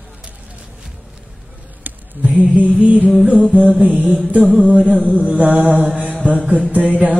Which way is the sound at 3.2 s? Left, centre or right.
Right.